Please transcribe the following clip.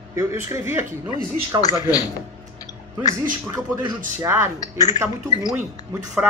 Eu escrevi aqui, não existe causa ganha. Não existe, porque o Poder Judiciário, ele está muito ruim, muito fraco.